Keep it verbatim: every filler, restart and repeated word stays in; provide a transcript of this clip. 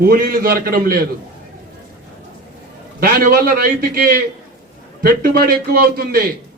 కూలీలు దొరకడం లేదు. దానివల్ల రైతుకి పెట్టుబడి ఎక్కువ అవుతుంది.